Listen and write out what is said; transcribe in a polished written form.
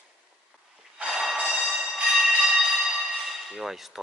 DY.